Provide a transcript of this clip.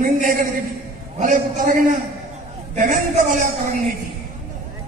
නින්දයකට කෙටි බලයකුත් අරගෙන දැවැන්ත බලයක් අරගෙන හිටියේ.